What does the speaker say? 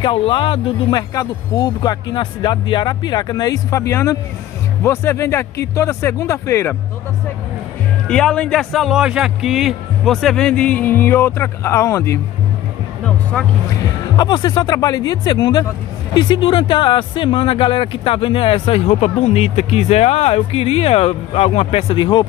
Ao lado do mercado público aqui na cidade de Arapiraca, não é isso, Fabiana? Você vende aqui toda segunda-feira? Toda segunda. E além dessa loja aqui, você vende em outra aonde? Não, só aqui. Ah, você só trabalha dia de segunda? Só dia de segunda. E se durante a semana a galera que tá vendo essas roupas bonitas quiser, ah, eu queria alguma peça de roupa,